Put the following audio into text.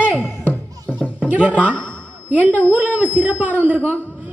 ஏம்மா? எந்த ஊர்ல நம்ம சிறப்பாட வந்திருக்கோம்?